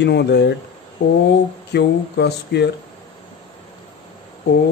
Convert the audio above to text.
Know that OQ का square, O।